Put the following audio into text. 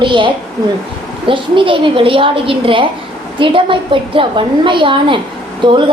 லட்சுமி தேவி விளையாடுகின்ற திடமை பெற்ற வன்மையான தோள்கள்.